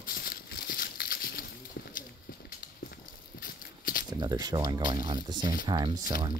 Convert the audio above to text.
There's another showing going on at the same time, so I'm